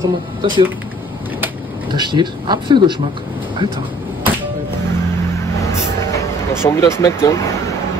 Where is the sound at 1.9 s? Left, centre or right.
Centre.